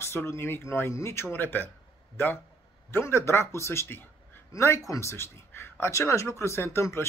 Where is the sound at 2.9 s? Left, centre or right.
Left.